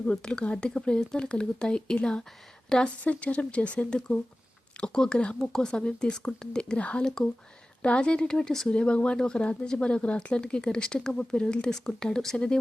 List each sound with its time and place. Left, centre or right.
0.1 s speech: centre